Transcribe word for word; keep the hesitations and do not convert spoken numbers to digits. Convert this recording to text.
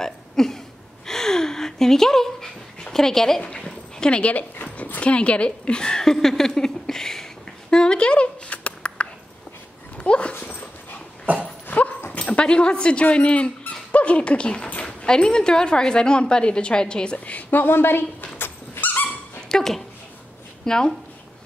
Let me get it. Can I get it? Can I get it? Can I get it? Let me get it. Ooh. Ooh. Buddy wants to join in. Go get a cookie. I didn't even throw it far because I don't want Buddy to try to chase it. You want one, Buddy? Go get it. No?